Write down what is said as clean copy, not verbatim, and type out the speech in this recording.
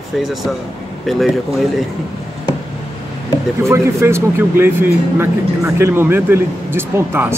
Fez essa peleja com ele. O que foi que fez com que o Gleif, naquele momento, ele despontasse?